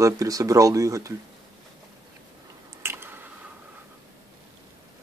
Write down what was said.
Когда пересобирал двигатель.